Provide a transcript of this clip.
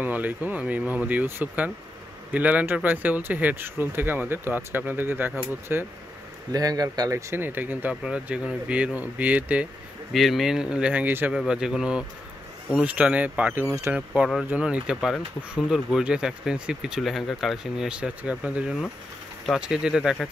আসসালামু আলাইকুম, আমি মোহাম্মদ ইউসুফ খান, বিলাল এন্টারপ্রাইজে বলছি, হেড রুম থেকে আমাদের। তো আজকে আপনাদেরকে দেখাবো হচ্ছে লেহেঙ্গার কালেকশন। এটা কিন্তু আপনারা যে কোনো বিয়ের মেন লেহেঙ্গা হিসাবে বা যে কোনো অনুষ্ঠানে, পার্টি অনুষ্ঠানে পরার জন্য নিতে পারেন। খুব সুন্দর গর্জিয়াস এক্সপেন্সিভ কিছু লেহেঙ্গার কালেকশন নিয়ে এসেছে আজকে আপনাদের জন্য। তো আজকে যেটা দেখাচ্ছি।